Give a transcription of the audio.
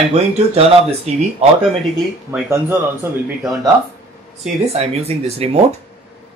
I'm going to turn off this TV. Automatically my console also will be turned off. See this, I am using this remote.